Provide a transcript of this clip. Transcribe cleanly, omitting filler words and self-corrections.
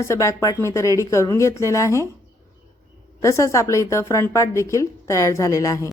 असं back part मी इथं ready करून घेतलेला आहे. तसंच आपलं इथं फ्रंट पार्ट देखील तयार झालेला आहे.